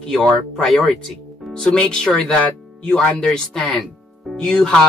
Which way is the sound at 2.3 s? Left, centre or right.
Left.